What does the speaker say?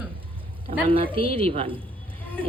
আমার নাতি রিভান।